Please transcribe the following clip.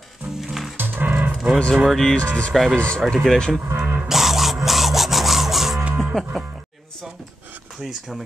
What was the word you used to describe his articulation? Name of the song? Please come.